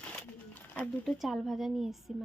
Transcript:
আর দুটো চাল ভাজা নিয়ে এসেছি।